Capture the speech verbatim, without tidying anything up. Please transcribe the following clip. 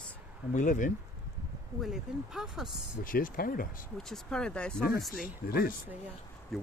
And we live in? We live in Paphos. Which is paradise. Which is paradise, honestly. yes, It is. honestly, Yeah.